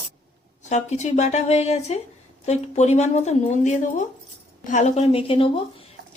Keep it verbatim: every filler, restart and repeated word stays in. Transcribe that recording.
সব কিছুই বাটা হয়ে গেছে। তো একটু পরিমাণ মতো নুন দিয়ে দেবো, ভালো করে মেখে নেবো।